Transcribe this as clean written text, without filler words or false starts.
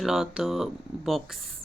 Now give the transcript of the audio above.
Cloth box.